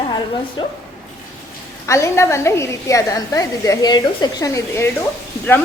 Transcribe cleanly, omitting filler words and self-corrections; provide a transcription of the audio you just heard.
Almost. ಅಲ್ಲಿಂದ ಬಂದರೆ ಈ ರೀತಿಯಾದಂಥ ಇದಿದೆ. ಎರಡು ಸೆಕ್ಷನ್ ಇದೆ, ಎರಡು ಡ್ರಮ್.